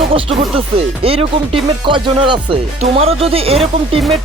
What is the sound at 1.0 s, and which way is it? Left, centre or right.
Speech, centre.